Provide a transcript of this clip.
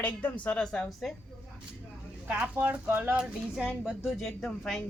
એકદમ સરસ આવશે. કાપડ, કલર, ડિઝાઇન બધું જ એકદમ ફાઇન.